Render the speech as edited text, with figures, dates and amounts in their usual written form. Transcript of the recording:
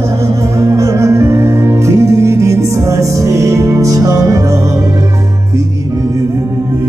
길 잃은 사신처럼.